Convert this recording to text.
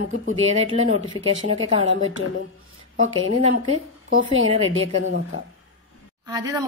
നമുക്ക് പുതിയതായിട്ടുള്ള നോട്ടിഫിക്കേഷനൊക്കെ കാണാൻ പറ്റുള്ളൂ. ഓക്കെ, ഇനി നമുക്ക് കോഫി എങ്ങനെ റെഡിയാക്കാമെന്ന് നോക്കാം. ആദ്യം.